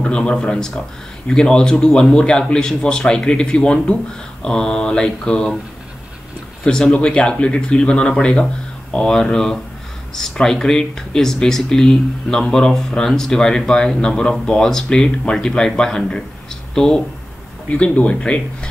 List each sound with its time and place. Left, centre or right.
0.0 s speech: centre
6.6 s speech: centre
17.6 s speech: left